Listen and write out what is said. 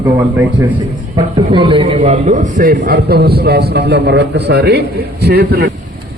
వాళ్ళు దయచేసి పట్టుకోలేని వాళ్ళు సేమ్ అర్ధ ఉష్ట్రాసనంలో మరొకసారి చేతులు.